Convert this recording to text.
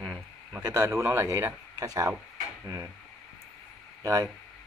Mà cái tên của nó là vậy đó, cá sạo. Rồi.